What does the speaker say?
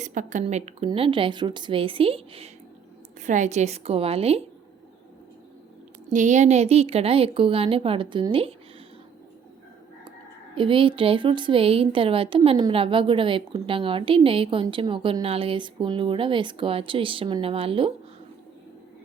పక్కన పెట్టుకున్న dry fruits వేసి ఫ్రై చేసుకోవాలి. నెయ్యి అనేది ఇక్కడ ఎక్కువగానే పడుతుంది. ఇవి డ్రై ఫ్రూట్స్ వేగిన తర్వాత మనం రవ్వ కూడా వేపుకుంటాం కాబట్టి నెయ్యి కొంచెం ఒక 4-5 స్పూన్లు కూడా వేసుకోవచ్చు ఇష్టం ఉన్న వాళ్ళు.